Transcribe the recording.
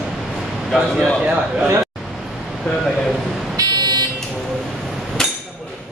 試一試啊，喂。佢係咪嘅？